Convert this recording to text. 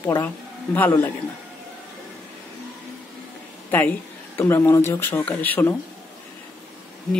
পড়া ভালো লাগে না। তাই তোমরা মনোযোগ সহকারে শোনো।